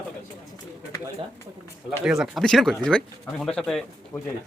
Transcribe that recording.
ঠিক আছে, আপনি ছিলেন কই রিজু ভাই? আমি হোন্ডার সাথে ওই যে।